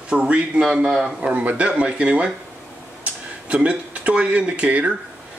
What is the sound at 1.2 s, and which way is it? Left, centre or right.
A man's voice, right.